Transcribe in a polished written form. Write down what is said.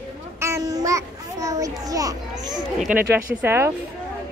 And look for a dress. You're going to dress yourself?